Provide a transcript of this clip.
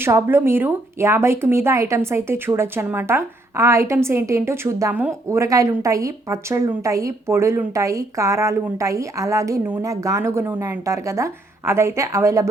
షాప్లో మీరు 50కి మీద ఐటమ్స్ అయితే చూడొచ్చు అనమాట. ఆ ఐటమ్స్ ఏంటేంటో చూద్దాము. ఊరగాయలు ఉంటాయి, పచ్చళ్ళు ఉంటాయి, పొడులు ఉంటాయి, కారాలు ఉంటాయి, అలాగే నూనె, గానుగ నూనె అంటారు కదా, అదైతే అవైలబుల్.